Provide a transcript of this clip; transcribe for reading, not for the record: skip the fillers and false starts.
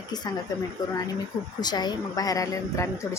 नक्की सांगा कमेंट करून. आणि मी खूप खुश आहे. मग बाहेर आल्यानंतर आम्ही थोडे.